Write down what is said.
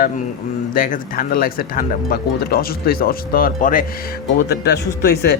দেখা যাচ্ছে ঠান্ডা লাগছে, ঠান্ডা বা কবুতরটা অসুস্থ হয়েছে, অসুস্থ হওয়ার পরে কবুতরটা সুস্থ হয়েছে।